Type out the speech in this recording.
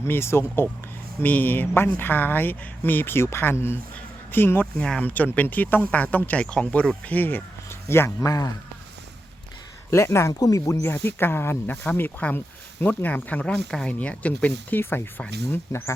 มีทรวงอก มีบั้นท้าย มีผิวพรรณที่งดงามจนเป็นที่ต้องตาต้องใจของบุรุษเพศอย่างมาก และนางผู้มีบุญญาธิการนะคะ มีความงดงามทางร่างกายเนี้ยจึงเป็นที่ใฝ่ฝันนะคะ